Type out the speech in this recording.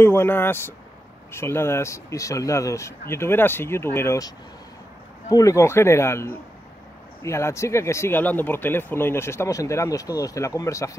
Muy buenas, soldadas y soldados, youtuberas y youtuberos, público en general, y a la chica que sigue hablando por teléfono y nos estamos enterando todos de la conversación.